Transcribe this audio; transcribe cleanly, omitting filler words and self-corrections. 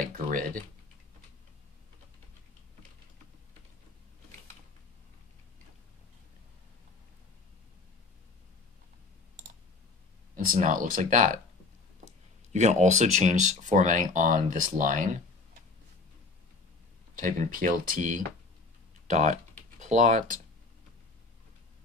Grid. And so now it looks like that. You can also change formatting on this line. Type in plt dot plot.